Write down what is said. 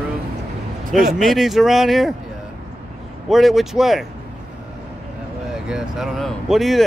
There's meetings around here? Yeah. Which way? That way, I guess. I don't know. What do you